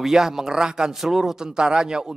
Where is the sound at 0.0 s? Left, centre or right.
Centre.